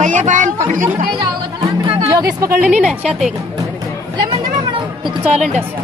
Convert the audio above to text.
ये बहन पकड़ ली। योगेश पकड़ लेनी ना शायद एक। तू तो चालन डस।